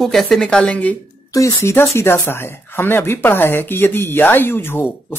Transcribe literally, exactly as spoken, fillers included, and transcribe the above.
को कैसे निकालेंगे? तो ये सीधा सीधा सा है, हमने अभी पढ़ा है कि यदि या यूज हो।